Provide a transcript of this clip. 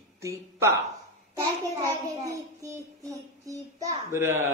Ti, pa. Tec, tec, ti, ti, ti, ti, pa. Bravo.